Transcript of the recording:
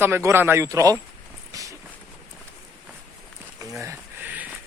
Samego rana jutro.